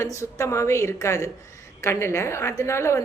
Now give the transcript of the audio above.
வந்து சுத்தமாகவே இருக்காது கண்ணில். அதனால வந்து.